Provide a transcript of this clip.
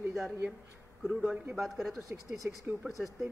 ली जा रही है। क्रूड ऑयल की बात करें तो 66 के ऊपर सस्टेन।